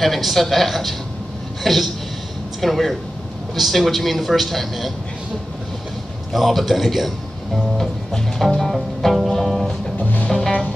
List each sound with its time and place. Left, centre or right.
0.0 s speech: centre
6.3 s speech: centre
8.5 s music: centre
9.9 s music: left